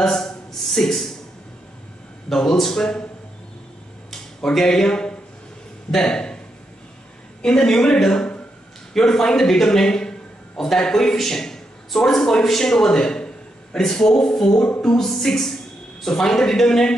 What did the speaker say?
Plus 6 the whole square. Got the idea? Then in the numerator you have to find the determinant of that coefficient. So what is the coefficient over there? It is 4, 4, 2, 6. So find the determinant.